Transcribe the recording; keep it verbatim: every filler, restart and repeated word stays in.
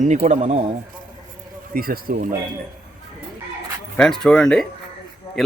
అన్నీ కూడా మనం తీసేస్తూ ఉండాలండి. ఫ్రెండ్స్ చూడండి.